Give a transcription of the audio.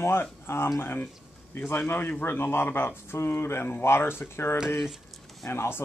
And because I know you've written a lot about food and water security and also